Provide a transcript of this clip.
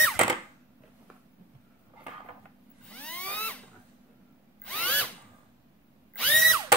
(no speech)